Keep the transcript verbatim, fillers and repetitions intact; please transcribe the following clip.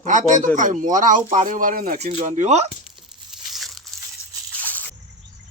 હા, તે તો કઈ મોરા આવું પારે વારે નાખીને જોંધી હો.